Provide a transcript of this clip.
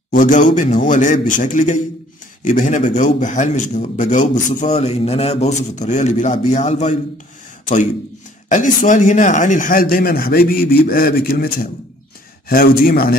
واجاوب ان هو لعب بشكل جيد. يبقى هنا بجاوب بحال مش بجاوب بصفة، لأن أنا بوصف الطريقة اللي بيلعب بيها على ال violin. طيب قال لي السؤال هنا عن الحال، دايما يا حبايبي بيبقى بكلمة how. How دي معناها.